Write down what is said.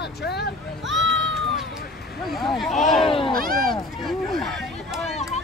Oh!